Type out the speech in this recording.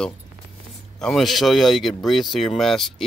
I'm going to show you how you can breathe through your mask.